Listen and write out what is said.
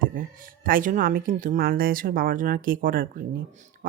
দেবে। তাই জন্য আমি কিন্তু মালদা এসে ওর বাবার জন্য আর কেক অর্ডার করিনি। ও।